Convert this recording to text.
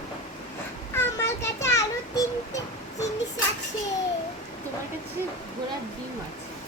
আমার কাছে আরো তিনটে জিনিস আছে। তোমার কাছে ঘোড়ার ডিম আছে।